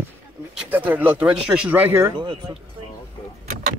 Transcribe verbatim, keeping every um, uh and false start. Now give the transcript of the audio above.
Let me check that there. Look, the registration's right here. Go ahead, sir. Oh, okay.